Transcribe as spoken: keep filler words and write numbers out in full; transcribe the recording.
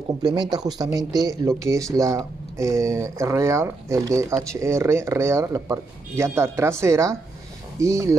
Complementa justamente lo que es la eh, rear, el D H R rear, la llanta trasera y la